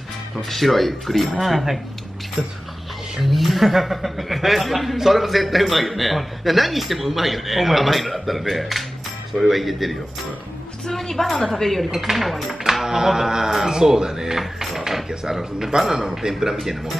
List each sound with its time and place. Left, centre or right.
0.4 s a man's voice: centre
3.2 s a man's voice: centre
10.9 s a woman's voice: centre
11.9 s a man's voice: centre
12.8 s speech: centre
14.4 s mechanisms: centre
15.3 s speech: centre